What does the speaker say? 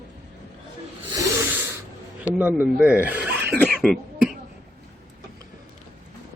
혼났는데.